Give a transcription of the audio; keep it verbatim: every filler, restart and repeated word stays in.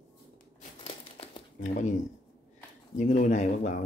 Này, bác nhìn những cái đôi này bác bảo.